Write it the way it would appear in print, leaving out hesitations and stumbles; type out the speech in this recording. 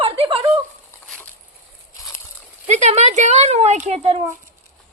ફરતી ફરું. તે તમારે જવાનું હોય ખેતરમાં.